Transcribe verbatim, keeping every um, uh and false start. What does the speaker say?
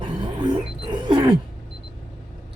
(no speech)